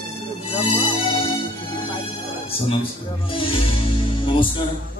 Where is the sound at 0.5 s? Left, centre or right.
Centre.